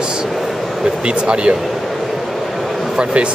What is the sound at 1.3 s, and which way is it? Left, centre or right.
Speech, right.